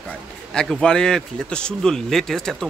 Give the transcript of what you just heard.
একেবারে এত সুন্দর লেটেস্ট, এত।